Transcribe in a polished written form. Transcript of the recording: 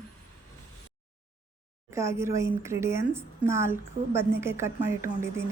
ಆಗಿರುವ ಇಂಗ್ರೀಡಿಯೆಂಟ್ಸ್: 4 ಬದನೆಕಾಯಿ ಕಟ್ ಮಾಡಿ ಇಟ್ಕೊಂಡಿದ್ದೀನಿ.